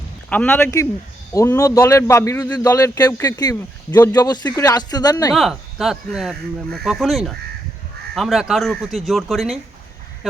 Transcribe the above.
আপনারা কি অন্য দলের বা বিরোধী দলের কেউ কে কি জোর জবরদস্তি করে আসতে দেন নাই? না, তা কখনোই না। আমরা কারোর প্রতি জোর করিনি।